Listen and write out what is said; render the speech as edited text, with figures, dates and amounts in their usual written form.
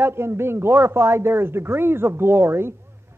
In being glorified there is degrees of glory.